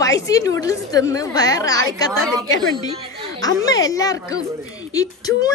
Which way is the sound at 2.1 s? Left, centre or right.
Centre.